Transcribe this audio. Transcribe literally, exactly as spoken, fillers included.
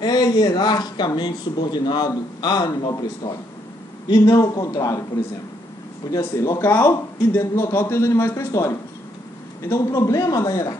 É hierarquicamente subordinado a animal pré-histórico. E não o contrário, por exemplo. Podia ser local e dentro do local ter os animais pré-históricos. Então o problema da hierarquia